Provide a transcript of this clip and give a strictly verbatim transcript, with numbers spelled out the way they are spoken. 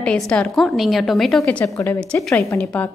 டேஸ்ட்டாக இருக்கும். நீங்கள் டொமேட்டோ கெச்சப் கூட வச்சு ட்ரை பண்ணி பார்க்கலாம்.